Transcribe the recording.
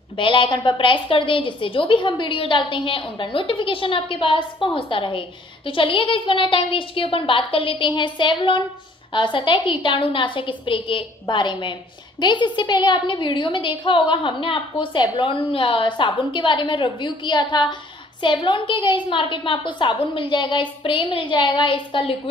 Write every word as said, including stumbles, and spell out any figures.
Bell icon पर press कर दें, जिससे जो भी हम वीडियो डालते हैं उनका नोटिफिकेशन आपके पास पहुंचता रहे। तो चलिए गाइस, बिना टाइम वेस्ट किए अपन बात कर लेते हैं सेवलॉन सतह कीटाणुनाशक स्प्रे के बारे में। गाइस, इससे पहले आपने वीडियो में देखा होगा हमने आपको सेवलॉन साबुन के बारे में रिव्यू किया था। सेवलॉन के गाइस मार्केट में आपको साबुन मिल जाएगा, स्प्रे मिल जाएगा, इसका लिक्विड।